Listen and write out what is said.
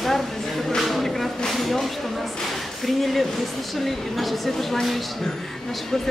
Благодарны за такой прекрасный прием, что нас приняли, выслушали и наши все пожелания учли. Наши гости.